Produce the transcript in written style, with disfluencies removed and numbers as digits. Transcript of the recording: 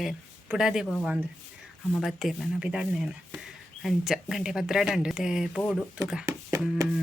ಪುಡಾದೆ ಪೋವಂದು ಅಮ್ಮ ಬತ್ತೀರ್ ನನ್ನ ಪಿದಾಡ್ನೇನು. ಅಂಚ ಗಂಟೆ 12 ಅಂಡು ಪೋಡು ತೂಕ.